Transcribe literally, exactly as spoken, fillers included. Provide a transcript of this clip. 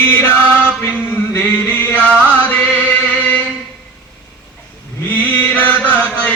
പിന്തിരിയാതെ ധീരത.